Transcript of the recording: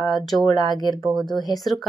ಜೋಳ ಆಗಿರಬಹುದು, ಹೆಸರು.